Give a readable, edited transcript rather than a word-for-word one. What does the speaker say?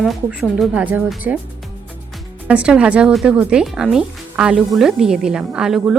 আমার খুব সুন্দর ভাজা হচ্ছে। পেঁয়াজটা ভাজা হতে হতেই আমি আলুগুলো দিয়ে দিলাম। আলুগুলো।